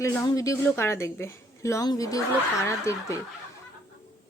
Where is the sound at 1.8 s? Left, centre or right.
Left.